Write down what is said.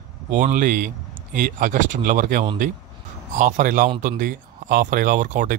Only ఈ August నెల వరకే ఉంది. ఆఫర్ ఎలా ఉంటుంది, ఆఫర్ ఎలా వర్కౌట్.